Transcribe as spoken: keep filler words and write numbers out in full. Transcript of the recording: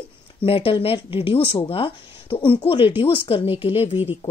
Metal में reduce होगा, तो उनको रिड्यूस करने के लिए we require.